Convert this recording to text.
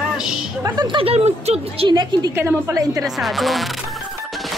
Ba't ang tagal mo chinek? Hindi ka naman pala interesado.